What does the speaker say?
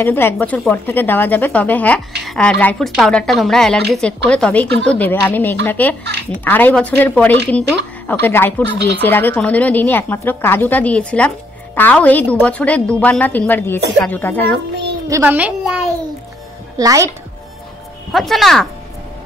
কিন্তু 1 বছর পর থেকে দেওয়া যাবে। তবে হ্যাঁ, ড্রাই ফ্রুটস পাউডারটা তোমরা অ্যালার্জি চেক করে তবেই কিন্তু দেবে। আমি মেঘনাকে 2.5 বছরের পরেই কিন্তু ওকে ড্রাই ফ্রুটস দিয়েছি, এর আগে কোনোদিনও দিইনি, একমাত্র কাজুটা দিয়েছিলাম, তাও এই 2 বছরে দুবার না তিনবার দিয়েছি কাজুটা। যাই হোক, কি মাম্মি লাইট হচ্ছে না?